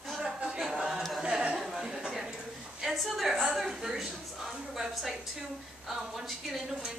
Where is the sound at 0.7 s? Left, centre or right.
Centre.